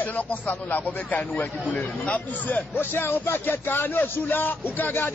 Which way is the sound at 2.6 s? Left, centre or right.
Left.